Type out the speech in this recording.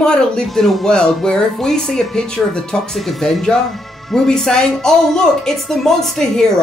Might have lived in a world where if we see a picture of the Toxic Avenger, we'll be saying, oh look, it's the monster hero.